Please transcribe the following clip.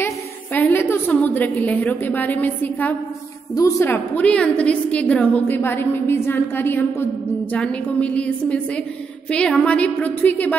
पहले तो समुद्र की लहरों के बारे में सीखा, दूसरा पूरे अंतरिक्ष के ग्रहों के बारे में भी जानकारी हमको जानने को मिली इसमें से, फिर हमारी पृथ्वी के बारे।